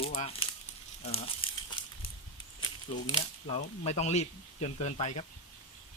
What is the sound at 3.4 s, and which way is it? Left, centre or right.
Speech, centre.